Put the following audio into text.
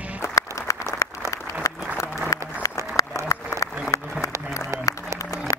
As he looks down at us, then we look at the camera.